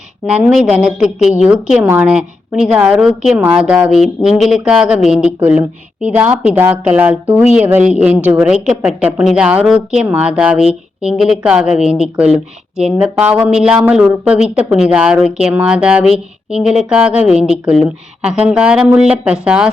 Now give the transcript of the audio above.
நன்மை தனத்துக்கு யோக்கியமான புனித ஆரோக்கிய மாதாவே, எங்களுக்காக வேண்டிக் கொள்ளும். பிதாக்களால் தூயவள் என்று உரைக்கப்பட்ட புனித ஆரோக்கிய மாதாவே, எங்களுக்காக வேண்டிக் கொள்ளும். ஜென்ம பாவம் இல்லாமல் உற்பவித்த புனித ஆரோக்கிய மாதாவே, எங்களுக்காக வேண்டிக் கொள்ளும். அகங்காரமுள்ள.